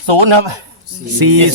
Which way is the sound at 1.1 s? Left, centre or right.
Right.